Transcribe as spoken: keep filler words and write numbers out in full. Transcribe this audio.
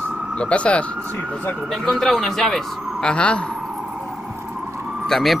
¿Lo pasas? Sí, lo saco. He encontrado unas llaves. Ajá. También.